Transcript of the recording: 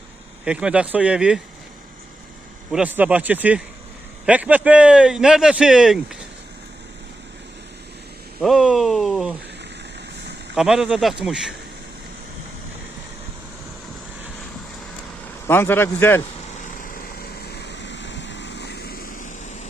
Hikmet Aksoy evi. Burası da bahçesi. Hikmet Bey neredesin? Oo. Kamera da takmış. Manzara güzel.